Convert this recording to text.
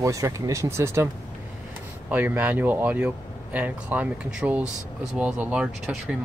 Voice recognition system, all your manual audio and climate controls, as well as a large touchscreen.